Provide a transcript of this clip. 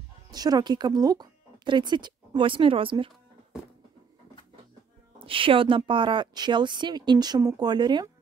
Широкий каблук, 38 розмір. Ще одна пара Челсі в іншому кольорі.